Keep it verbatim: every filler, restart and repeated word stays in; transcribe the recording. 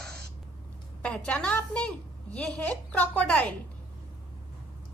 पहचाना आपने? ये है क्रोकोडाइल।